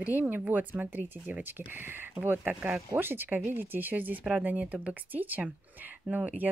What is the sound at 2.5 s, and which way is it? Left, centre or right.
Speech, right.